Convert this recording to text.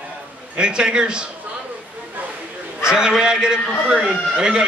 Any takers? It's the only way I get it for free. There you go.